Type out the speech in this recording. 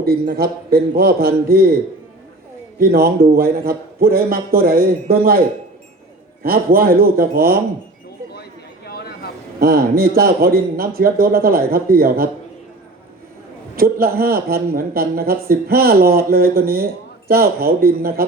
ดินนะครับ เป็นพ่อพันธุ์ที่ พี่น้องดูไว้นะครับ ผู้ใดมักตัวใดเบิ้งไว้ หาผัวให้ลูกเจ้าของ นี่เจ้าเขาดินน้ำเชื้อโดสละเท่าไหร่ครับพี่เหี่ยวครับ ชุดละ5,000เหมือนกันนะครับ15หลอดเลยตัวนี้เจ้าเขาดินนะครับ